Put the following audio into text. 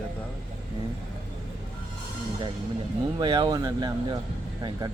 હે? મજા. મુંબઈ આવો ને એટલે આમ જો કાંઈ.